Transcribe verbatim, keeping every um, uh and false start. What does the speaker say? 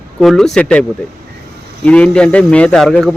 కోళ్ళు సెట్ అయిపోతాయి. ఇది ఏంటి అంటే మేత అరగక.